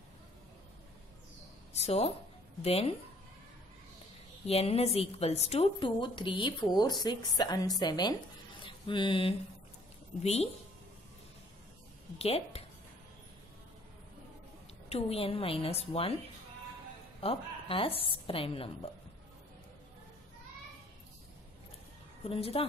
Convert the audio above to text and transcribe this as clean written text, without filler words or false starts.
So when n is equals to 2, 3, 4, 6 and 7, we get 2n minus 1 up as prime number. புரிஞ்சுதா?